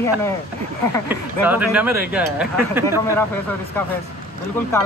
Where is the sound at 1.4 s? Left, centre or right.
Centre.